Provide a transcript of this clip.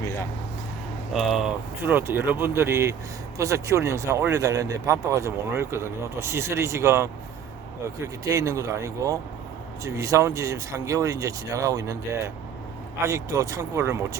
주로 또 여러분들이 버섯 키우는 영상 올려달라는데 바빠가지고 못 올렸거든요. 또 시설이 지금 그렇게 돼 있는 것도 아니고 지금 이사 온 지 지금 3개월이 이제 지나가고 있는데 아직도 창고를 못